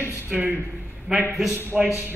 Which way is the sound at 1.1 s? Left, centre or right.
Centre.